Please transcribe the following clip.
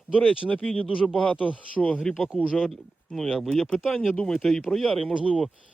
До речі, на півдні дуже багато що ріпаку вже, ну, якби є питання, думайте і про яри, можливо.